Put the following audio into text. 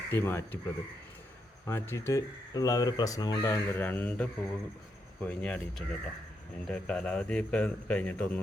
മാറ്റിപ്പത് മാറ്റിയിട്ട് ഉള്ള ഒരു പ്രശ്നം കൊണ്ടാണ് രണ്ട് പൂവ് കൊഴിഞ്ഞാടിയിട്ടുണ്ട് കേട്ടോ. അതിന്റെ കാലാവധിയൊക്കെ കഴിഞ്ഞിട്ടൊന്നും.